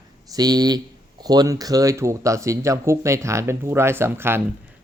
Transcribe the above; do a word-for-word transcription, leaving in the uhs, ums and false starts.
สี่ คนเคยถูกตัดสินจำคุกในฐานเป็นผู้ร้ายสำคัญ